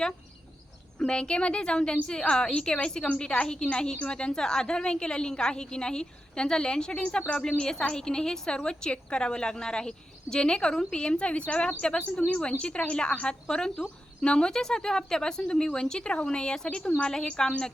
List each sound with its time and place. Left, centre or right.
0.9 s a woman's voice: centre